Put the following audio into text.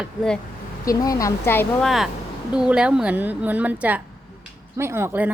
เลย กินให้หนำใจเพราะว่าดูแล้วเหมือนมันจะ ไม่ออกเลยนะ